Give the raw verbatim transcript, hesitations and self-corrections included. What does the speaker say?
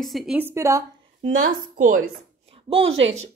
Se inspirar nas cores. Bom, gente,